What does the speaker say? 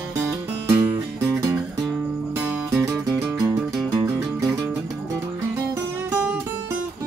(no speech)